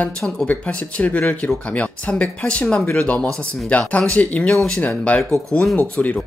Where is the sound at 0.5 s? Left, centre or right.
Left.